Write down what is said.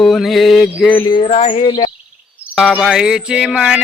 एक गेली राहिल्या बाईची मन.